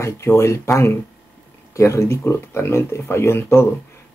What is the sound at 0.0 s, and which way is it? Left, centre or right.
Speech, left.